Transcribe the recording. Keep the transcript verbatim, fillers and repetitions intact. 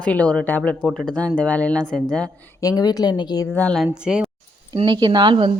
காஃபியில் ஒரு டேப்லெட் போட்டுட்டு தான் இந்த வேலையெல்லாம் செஞ்சேன். எங்கள் வீட்டில் இன்றைக்கி இதுதான் லன்ச்சு. இன்றைக்கி நாள் வந்து.